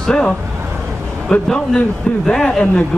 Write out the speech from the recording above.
Yourself, but don't do that and neglect.